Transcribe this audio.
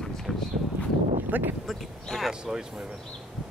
Look at that. Look how slow he's moving.